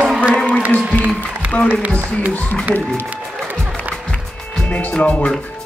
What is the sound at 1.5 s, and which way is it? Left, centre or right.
A man's voice, left.